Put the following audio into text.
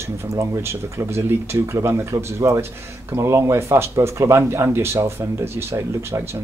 Coming from Longridge to the club as a League Two club and the clubs as well. It's come a long way fast, both club and yourself, and as you say, it looks like it's